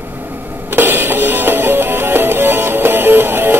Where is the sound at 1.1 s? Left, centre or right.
Right.